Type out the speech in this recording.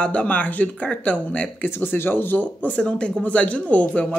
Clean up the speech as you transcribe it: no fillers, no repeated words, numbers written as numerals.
A margem do cartão, né? Porque se você já usou, você não tem como usar de novo. É uma